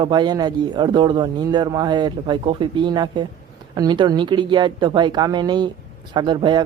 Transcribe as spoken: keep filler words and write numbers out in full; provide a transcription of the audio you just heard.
ભાઈ એને હજી અડધો અડધો નીંદરમાં હે, એટલે ભાઈ કોફી પી નાખે. અને મિત્રો, નીકળી ગયા આજ તો ભાઈ કામે નહીં, સાગરભાઈ.